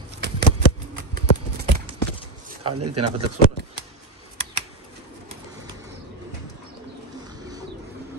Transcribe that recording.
تعال ناخذ لك صورة.